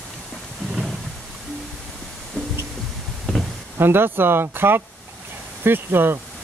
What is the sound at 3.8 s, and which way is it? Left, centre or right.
Speech, right.